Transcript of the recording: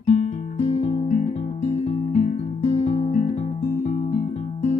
(no speech)